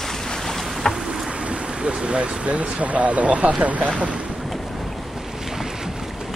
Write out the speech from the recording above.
Got some nice fins coming out of the water, man.